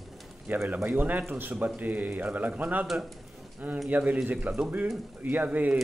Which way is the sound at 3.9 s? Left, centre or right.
Right.